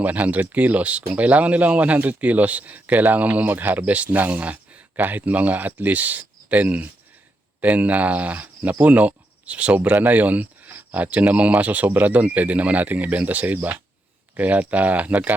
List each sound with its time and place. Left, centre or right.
0.0 s speech: right